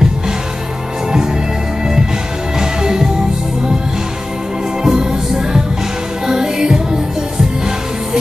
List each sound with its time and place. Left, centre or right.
2.6 s music: centre
4.8 s music: centre